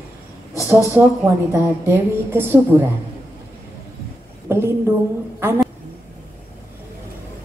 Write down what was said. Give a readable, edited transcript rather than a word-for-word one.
Sosok wanita Dewi Kesuburan, pelindung anak.